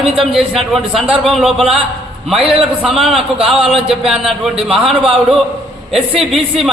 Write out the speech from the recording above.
పరిమితం చేసినటువంటి సందర్భం లోపల మహిళలకు సమాన హక్కు కావాలని చెప్పి అన్నటువంటి మహానుభావుడు ఎస్సీ బీసీ.